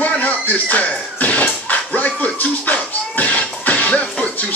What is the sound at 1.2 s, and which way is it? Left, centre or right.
Music, left.